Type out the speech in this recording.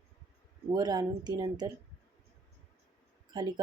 वर आणून ती नंतर खाली.